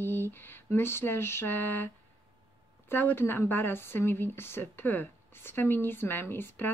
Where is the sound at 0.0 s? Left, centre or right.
Left.